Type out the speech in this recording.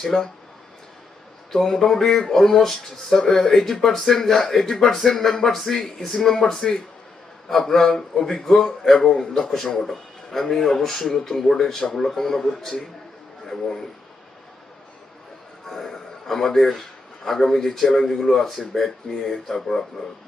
ছিলাম। তো মোটামুটি অলমোস্ট 80% মেম্বার্সই, ইসি মেম্বার্সই আপনার অভিজ্ঞ এবং দক্ষ সংগঠক। আমি অবশ্যই নতুন বোর্ডের সাফল্য কামনা করছি এবং আমাদের আগামী যে চ্যালেঞ্জগুলো আছে ব্যাট নিয়ে, তারপর আপনার।